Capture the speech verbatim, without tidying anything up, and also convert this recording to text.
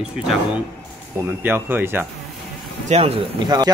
续加工，我们标刻一下，这样子，你看。